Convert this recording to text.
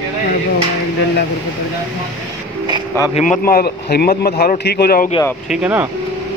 मेरे को 1-1.5 लाख रुपए पड़ जाता। आप हिम्मत मत हारो, ठीक हो जाओगे आप, ठीक है ना?